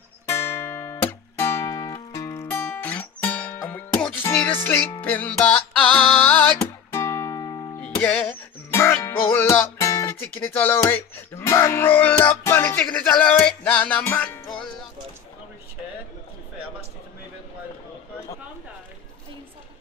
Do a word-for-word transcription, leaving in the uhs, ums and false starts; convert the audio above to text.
And we all just need a sleeping bag. Yeah, the man roll up and he's taking it all away. The man roll up and he's taking it all away. Nah, nah, man roll up. Not his chair. To be fair, I've asked you to move it away the walkway. Calm down.